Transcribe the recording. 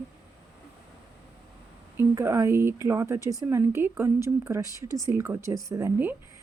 ఇంకా ఈ క్లాత్ వచ్చేసి మనకి కొంచెం క్రష్డ్ సిల్క్ వచ్చేస్తుందండి.